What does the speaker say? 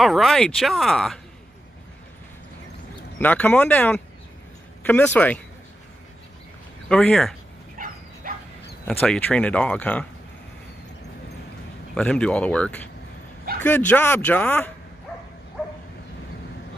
All right, Ja. Now come on down. Come this way. Over here. That's how you train a dog, huh? Let him do all the work. Good job, Ja.